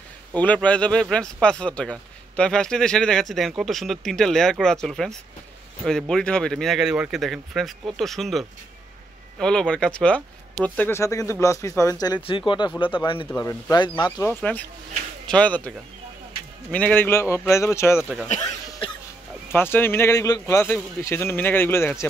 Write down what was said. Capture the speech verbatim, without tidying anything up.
ওগুলোর প্রাইস হবে ফ্রেন্ডস পাঁচ হাজার টাকা। তো আমি ফার্স্টে যে শাড়ি দেখাচ্ছি, দেখেন কত সুন্দর তিনটা লেয়ার করা আঁচল ফ্রেন্ডস। ওই যে বডিটা হবে এটা মিনাকারি ওয়ার্কে, দেখেন ফ্রেন্ডস কত সুন্দর অল ওভার কাজ করা। প্রত্যেকের সাথে কিন্তু ব্লাউজ পিস পাবেন, চাইলে থ্রি কোয়ার্টার ফুলাতা বানিয়ে নিতে পারবেন। প্রাইস মাত্র ফ্রেন্ডস ছয় হাজার টাকা। মিনাকারিগুলো প্রাইস হবে ছয় হাজার টাকা। ফার্স্টে আমি মিনাকারিগুলো খোলা আছে সেই জন্য মিনাকারিগুলো দেখাচ্ছি।